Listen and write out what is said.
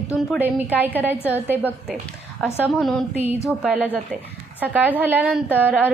इथून पुढे मी काय करायचं ते बघते, असं म्हणून ती झोपायला जाते. सकाळ झाल्यानंतर.